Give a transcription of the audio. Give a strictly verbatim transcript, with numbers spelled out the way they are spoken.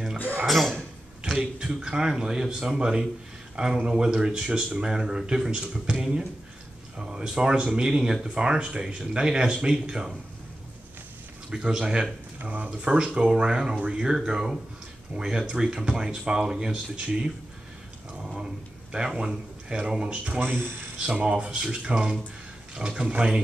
And I don't take too kindly if somebody, I don't know whether it's just a matter of difference of opinion. Uh, as far as the meeting at the fire station, they asked me to come because I had uh, the first go-around over a year ago when we had three complaints filed against the chief. Um, that one had almost twenty some officers come uh, complaining.